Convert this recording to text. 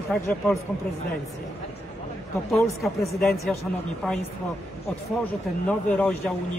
Także polską prezydencję. To polska prezydencja, szanowni państwo, otworzy ten nowy rozdział Unii.